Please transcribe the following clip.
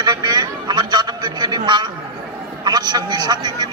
মেয়ে, আমার জন্ম দুঃখিনী মা, আমার সঙ্গী সাথীকে।